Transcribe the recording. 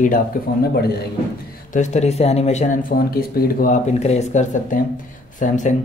आपके फ़ोन में बढ़ जाएगी। तो इस तरीके से animation and phone की स्पीड को आप इंक्रीज़ कर सकते हैं सैमसंग।